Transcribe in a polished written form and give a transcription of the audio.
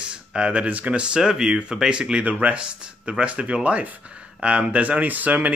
That is going to serve you for basically the rest of your life. There's only so many